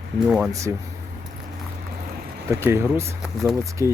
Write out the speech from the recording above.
Нюансів. Такий груз заводський.